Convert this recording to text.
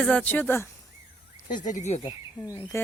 Açıyor da. Tez de gidiyor da.